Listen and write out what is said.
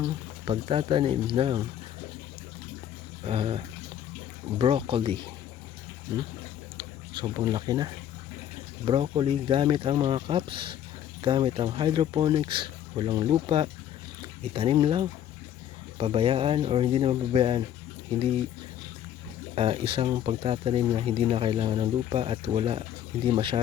Pagtatanim ng broccoli. Sobrang laki na. Broccoli gamit ang mga cups, gamit ang hydroponics, walang lupa, itanim lang, pabayaan or hindi naman pabayaan, hindi isang pagtatanim na hindi na kailangan ng lupa at wala, hindi masyado.